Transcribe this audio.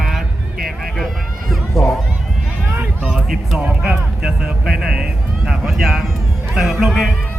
แก้ไขกันไป 12 10-12ครับ จะเสิร์ฟไปไหนถ้าขอนยางเสิร์ฟลูกนี้